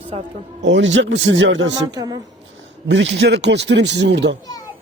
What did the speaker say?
Sattım. Oynayacak mısınız yerden? Tamam. Bir iki kere koşturayım sizi burada.